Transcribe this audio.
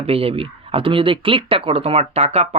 পেয়ে যাবে। আর তুমি যদি ক্লিকটা করো, তোমার টাকা।